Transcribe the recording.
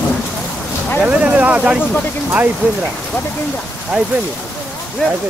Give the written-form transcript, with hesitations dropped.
అయిపోయిందిరా, అయిపోయింది.